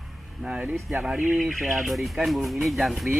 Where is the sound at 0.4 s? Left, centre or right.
Right.